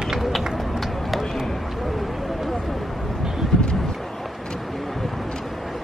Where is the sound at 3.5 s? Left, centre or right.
Centre.